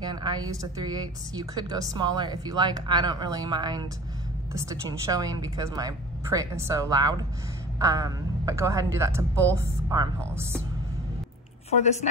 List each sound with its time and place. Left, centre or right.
0.0 s a woman's voice: centre
11.7 s speech: centre